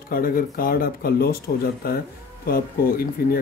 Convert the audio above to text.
Card, अगर card आपका lost हो जाता है तो आपको इन्फिनिया।